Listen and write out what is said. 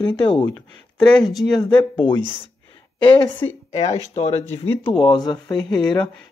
38, 3 dias depois. Essa é a história de Virtuosa Ferreira.